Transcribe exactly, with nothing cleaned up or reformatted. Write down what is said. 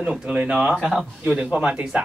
นุกจังเลยเนาะ ครับ อยู่ถึงประมาณตีสาม